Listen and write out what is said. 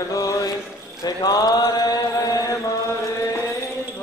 Lui, pe care le mărim.